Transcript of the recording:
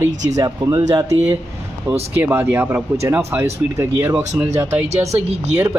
चीज़ें आपको मिल जाती है। उसके बाद यहाँ पर आपको जो है ना 5 स्पीड का गियर बॉक्स मिल जाता है। जैसे कि गियर।